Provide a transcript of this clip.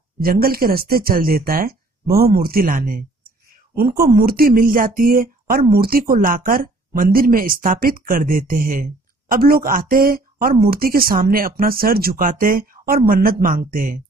जंगल के रास्ते चल देता है वह मूर्ति लाने। उनको मूर्ति मिल जाती है और मूर्ति को लाकर मंदिर में स्थापित कर देते हैं। अब लोग आते हैं और मूर्ति के सामने अपना सर झुकाते हैं और मन्नत मांगते हैं।